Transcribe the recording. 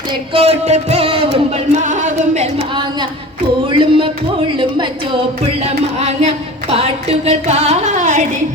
തെക്കോട്ട് പോകുമ്പോൾ മാവുമ്മൽ മാങ്ങ, പൂളുമ്മ പൂളുമ്മ ചോപ്പുള്ള മാങ്ങ, പാട്ടുകൾ പാടി.